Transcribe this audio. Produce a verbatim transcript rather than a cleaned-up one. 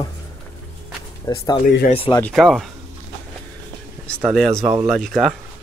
Instalei já esse lado de cá, ó. Instalei as válvulas lá de cá.